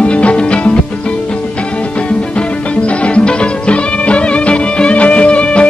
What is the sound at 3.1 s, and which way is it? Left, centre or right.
Music, left.